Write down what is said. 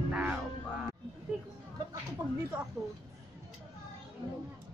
Tao pa. Ba't ako pag dito ako?